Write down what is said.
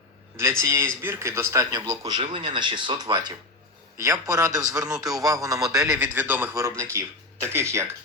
Для цієї збірки достатньо блоку живлення на 600 Вт. Я б порадив звернути увагу на моделі від відомих виробників, таких як